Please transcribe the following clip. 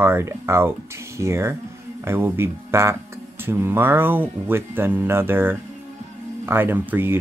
Card out here. I will be back tomorrow with another item for you.